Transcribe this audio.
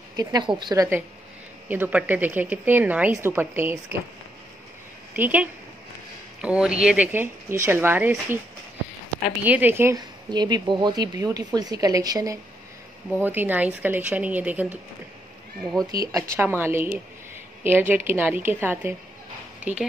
कितना खूबसूरत है ये दुपट्टे, देखें कितने नाइस दुपट्टे हैं इसके, ठीक है। और ये देखें, ये शलवार है इसकी। अब ये देखें, ये भी बहुत ही ब्यूटीफुल सी कलेक्शन है, बहुत ही नाइस कलेक्शन है। ये देखें, बहुत ही अच्छा माल है ये, एयर जेट किनारी के साथ है, ठीक है।